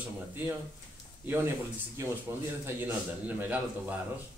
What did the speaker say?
Σωματείο, η Ιόνια Πολιτιστική Ομοσπονδία δεν θα γινόταν. Είναι μεγάλο το βάρος.